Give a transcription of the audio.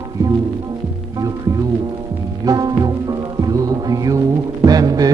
Yuh, yuh, yuh, yuh, yuh, yuh, yuh, ben.